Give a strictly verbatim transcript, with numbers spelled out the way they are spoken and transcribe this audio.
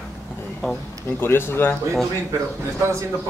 Oh. Bien curiosos, ¿verdad? Oye, tú bien, pero ¿le estás haciendo?